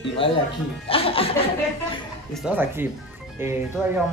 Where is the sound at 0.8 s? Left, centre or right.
Centre.